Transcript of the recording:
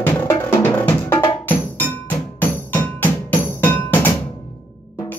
(no speech)